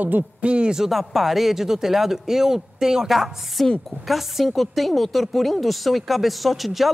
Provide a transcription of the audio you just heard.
Do piso, da parede, do telhado. Eu tenho a K5. K5 tem motor por indução e cabeçote de